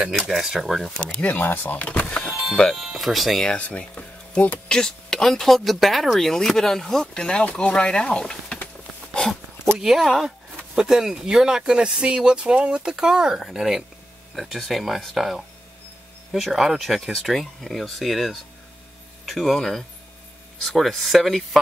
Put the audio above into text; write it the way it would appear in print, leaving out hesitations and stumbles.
That new guy started working for me. He didn't last long. But the first thing he asked me, well, just unplug the battery and leave it unhooked and that'll go right out. Well, yeah, but then you're not going to see what's wrong with the car. And that just ain't my style. Here's your AutoCheck history, and you'll see it is 2 owner. Scored a 75.